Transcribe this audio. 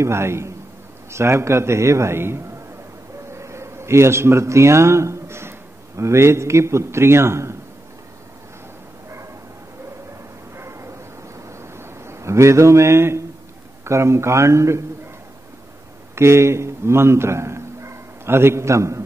भाई साहब कहते हे भाई, ये स्मृतियां वेद की पुत्रियां। वेदों में कर्मकांड के मंत्र हैं अधिकतम।